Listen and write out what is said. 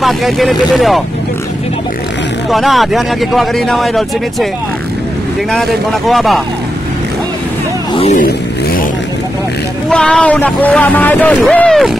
Kay Philip Fidelio. Ito na, diyan nga gikuha kanina mga idol, si Mitzi. Tingnan natin kung nakuha ba. Wow, nakuha mga idol. Woo!